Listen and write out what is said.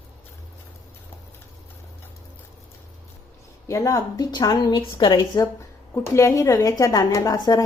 याला अगदी छान मिक्स करायचं. कुठल्याही रव्याच्या दाण्याला असं.